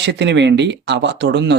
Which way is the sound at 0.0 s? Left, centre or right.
Right.